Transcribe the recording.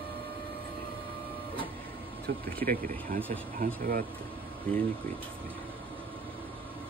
ちょっとキラキラ反射があって見えにくいですね。